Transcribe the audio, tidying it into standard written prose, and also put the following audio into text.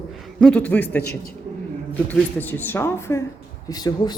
Ну, тут вистачить. Тут вистачить шафи і всього.